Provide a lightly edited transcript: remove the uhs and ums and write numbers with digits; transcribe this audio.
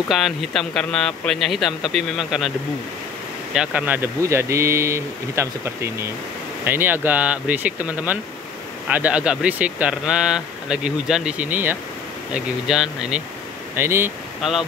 Bukan hitam karena plannya hitam, tapi memang karena debu. Ya, karena debu jadi hitam seperti ini. Nah, ini agak berisik teman-teman. Ada agak berisik karena lagi hujan di sini ya. Lagi hujan. Nah, ini kalau